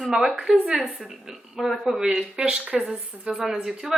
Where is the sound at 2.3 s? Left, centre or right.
Right.